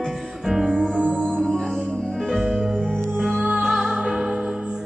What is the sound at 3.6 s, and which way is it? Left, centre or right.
Music, centre.